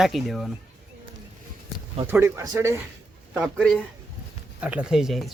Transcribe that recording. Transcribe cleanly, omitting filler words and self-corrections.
ઢાંકી દેવાનું. હવે થોડીક વાર સડે, તાપ કરીએ એટલે થઈ જાય.